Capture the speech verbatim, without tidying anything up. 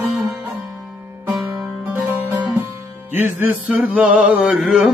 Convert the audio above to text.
Gizli sırlarım.